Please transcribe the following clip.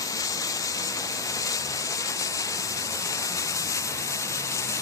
(no speech)